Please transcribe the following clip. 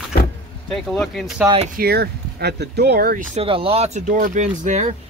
Take a look inside here at the door. You still got lots of door bins there.